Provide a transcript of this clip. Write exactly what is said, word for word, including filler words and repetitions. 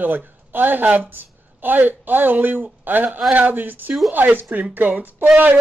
Like, I have, t- I, I only, I, I have these two ice cream cones, but I